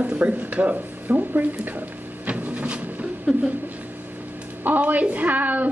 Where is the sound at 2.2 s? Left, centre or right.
Right.